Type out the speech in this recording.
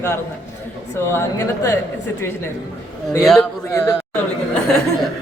കാറുന്നത്. So അങ്ങനത്തെ situation ആയിരുന്നു. വിളിക്കുന്നത്.